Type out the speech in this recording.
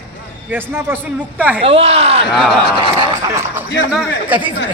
व्यसनापासून मुक्त आहे. जीवना.